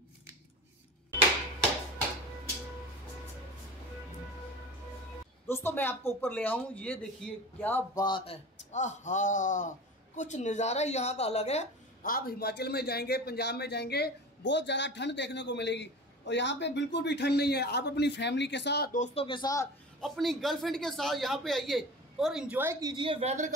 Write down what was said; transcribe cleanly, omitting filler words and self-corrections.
दोस्तों मैं आपको ऊपर ले आऊँ, ये देखिए क्या बात है, आहा, कुछ नज़ारा यहाँ का अलग है। आप हिमाचल में जाएंगे, पंजाब में जाएंगे, बहुत ज़्यादा ठंड देखने को मिलेगी और यहाँ पे बिल्कुल भी ठंड नहीं है। आप अपनी फैमिली के साथ, दोस्तों के साथ, अपनी गर्लफ्रेंड के साथ यहाँ पे आइए और इन्जॉय कीजिए वेदर का।